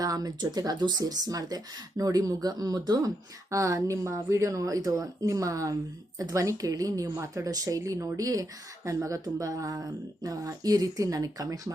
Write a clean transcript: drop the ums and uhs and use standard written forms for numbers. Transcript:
ಆಮೇಲೆ ಜೊತೆಗೆ ಅದು ಸೇರಿಸಿ ಮಾಡಿದೆ. ನೋಡಿ ಮುದ್ದು, ನಿಮ್ಮ ವಿಡಿಯೋ ಇದು ನಿಮ್ಮ ಧ್ವನಿ ಕೇಳಿ, ನೀವು ಮಾತಾಡೋ ಶೈಲಿ ನೋಡಿ ನನ್ನ ಮಗ ತುಂಬ ಈ ರೀತಿ ನನಗೆ ಕಮೆಂಟ್.